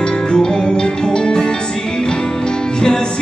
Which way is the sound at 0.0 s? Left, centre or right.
Centre.